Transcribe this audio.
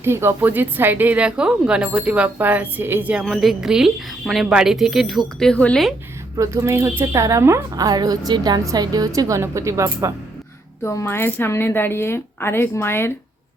ঠিক অপোজিট সাইডেই দেখো গণপতি বাপ্পা আছে। এই যে আমাদের গ্রিল, মানে বাড়ি থেকে ঢুকতে হলে প্রথমেই হচ্ছে তারামা, আর হচ্ছে ডান সাইডে হচ্ছে গণপতি বাপ্পা। তো মায়ের সামনে দাঁড়িয়ে আরেক মায়ের।